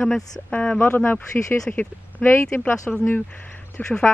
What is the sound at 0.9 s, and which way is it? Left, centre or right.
Speech, left.